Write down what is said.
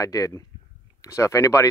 I did. So if anybody